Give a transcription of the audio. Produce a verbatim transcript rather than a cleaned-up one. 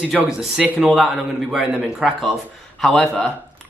Joggers are sick and all that, and I'm gonna be wearing them in Krakow. However,